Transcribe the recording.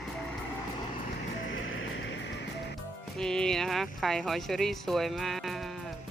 นี่นะคะไข่หอยเชอรี่สวยมาก